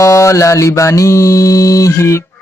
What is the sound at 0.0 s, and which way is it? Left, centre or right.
Mantra, left.